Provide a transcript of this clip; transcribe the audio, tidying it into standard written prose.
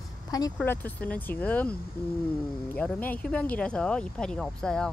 파니쿨라투스는 지금 여름에 휴면기라서 이파리가 없어요.